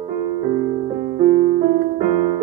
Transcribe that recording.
(no speech)